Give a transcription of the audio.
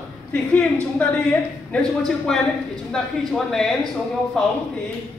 Thì khi mà chúng ta đi ấy, nếu chúng ta chưa quen ấy, thì chúng ta khi chúng ta nén xuống, chúng ta phóng thì.